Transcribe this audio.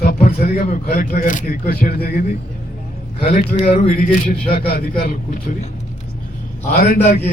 తప్పనిసరిగా మేము కలెక్టర్ గారికి రిక్వెస్ట్ చేయడం జరిగింది. కలెక్టర్ గారు ఇరిగేషన్ శాఖ అధికారులు కూర్చొని R&Rకి.